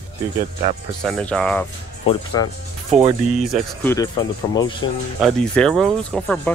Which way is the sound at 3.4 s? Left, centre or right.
Centre.